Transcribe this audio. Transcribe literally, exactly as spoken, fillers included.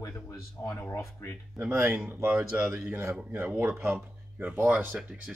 Whether it was on or off grid. The main loads are that you're going to have, you know, water pump, you've got a bioseptic system.